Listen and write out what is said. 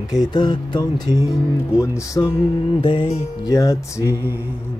記得當天貫心的一箭。